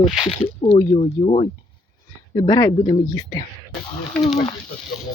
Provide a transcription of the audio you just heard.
Такі ой-ой-ой. Вибирай, будемо їсти.